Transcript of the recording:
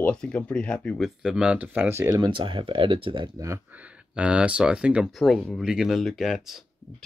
I think I'm pretty happy with the amount of fantasy elements I have added to that now. So I think I'm probably going to look at